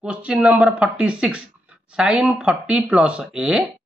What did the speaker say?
Question number 46, sine 40 plus A.